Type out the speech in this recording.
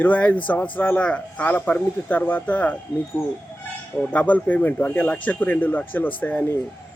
25 సంవత్సరాల కాల పరిమితి తర్వాత మీకు డబల్ పేమెంట్, అంటే లక్షకు 2 లక్షలు వస్తాయని.